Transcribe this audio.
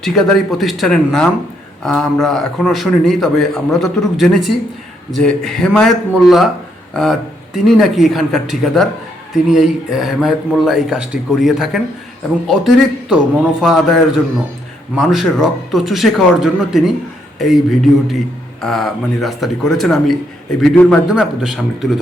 ঠিকাদারি প্রতিষ্ঠানের নাম আমরা এখনও শুনিনি, তবে আমরা যতটুকু জেনেছি যে হেমায়েত মোল্লা, তিনি নাকি এখানকার ঠিকাদার। তিনি এই হেমায়েত মোল্লা এই কাজটি করিয়ে থাকেন এবং অতিরিক্ত মুনাফা আদায়ের জন্য, মানুষের রক্ত চুষে খাওয়ার জন্য তিনি এই ভিডিওটি মানে রাস্তাটি করেছেন। আমি এই ভিডিওর মাধ্যমে আপনাদের সামনে তুলে